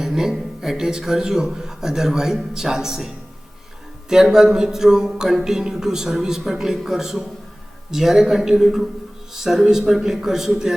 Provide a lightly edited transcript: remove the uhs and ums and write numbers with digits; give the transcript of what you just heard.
એને એટેચ કરજો, અધરવાઇઝ ચાલશે. ત્યારબાદ મિત્રો, continue to service પર ક્લિક કરશું. જ્યારે continue to service પર ક્લિક કરશું ત્યારે